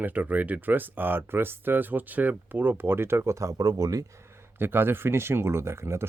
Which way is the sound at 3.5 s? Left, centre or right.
Right.